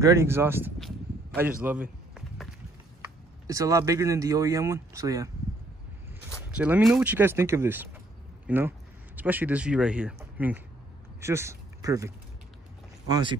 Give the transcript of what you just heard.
Greddy exhaust. I just love it. It's a lot bigger than the OEM one, so yeah. So let me know what you guys think of this, you know, especially this view right here. I mean, it's just perfect. Honestly.